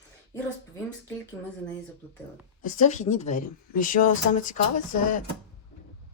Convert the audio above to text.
І розповім, скільки ми за неї заплатили. Ось це вхідні двері. І що саме цікаве, це.